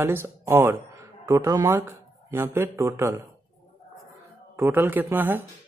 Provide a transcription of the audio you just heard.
और total mark यहाँ पे टोटल कितना है?